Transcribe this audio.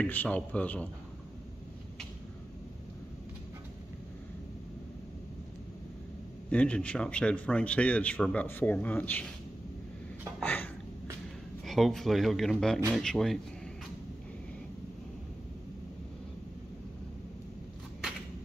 Jigsaw puzzle. The engine shop's had Frank's heads for about 4 months. Hopefully he'll get them back next week.